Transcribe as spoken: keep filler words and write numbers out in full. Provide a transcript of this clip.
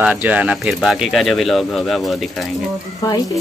बाद जो है ना फिर बाकी का जो व्लॉग होगा वो दिखाएंगे।